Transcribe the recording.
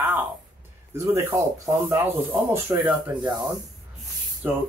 This is what they call a plumb bow, so it's almost straight up and down. So